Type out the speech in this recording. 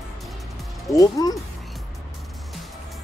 Oben.